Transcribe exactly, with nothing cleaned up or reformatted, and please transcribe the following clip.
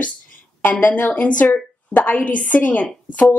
And then they'll insert the I U D sitting at full.